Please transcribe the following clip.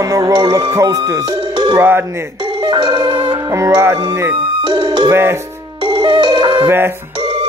The roller coasters, riding it. I'm riding it. Vast, Vassy.